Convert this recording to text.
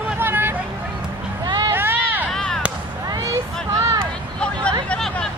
Nice spot. Oh, you got it, you got it, you got it.